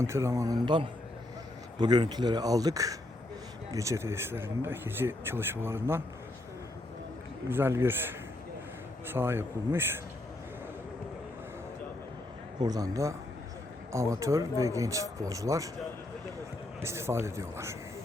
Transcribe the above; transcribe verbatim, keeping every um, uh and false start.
Antrenmanından bu görüntüleri aldık. Gece tesislerinde, gece çalışmalarından güzel bir saha yapılmış. Buradan da amatör ve genç futbolcular istifade ediyorlar.